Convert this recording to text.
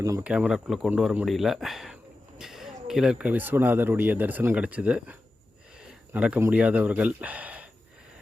நம்ம கேமராக்குள்ளே கொண்டு வர முடியல. கீழே இருக்க விஸ்வநாதருடைய தரிசனம் கிடச்சிது. நடக்க முடியாதவர்கள்.